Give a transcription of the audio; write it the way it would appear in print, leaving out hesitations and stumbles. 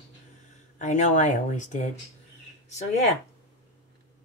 I know I always did. So yeah.